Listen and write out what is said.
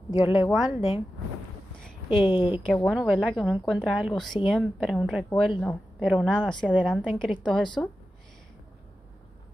Dios le guarde. Qué bueno, ¿verdad? Que uno encuentra algo siempre, un recuerdo. Pero nada, hacia adelante en Cristo Jesús.